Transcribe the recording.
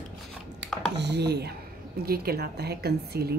ये कहलाता है कंसीलिंग।